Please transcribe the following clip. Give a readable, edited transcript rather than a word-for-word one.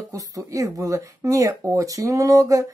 Кусту их было не очень много.